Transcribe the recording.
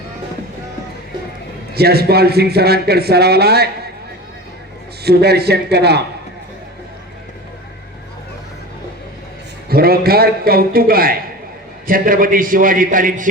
जसपाल सिंग सरांकडे सरावलाय सुदर्शन कदम. खरोखर कौतुक आहे छत्रपती शिवाजी तालीम.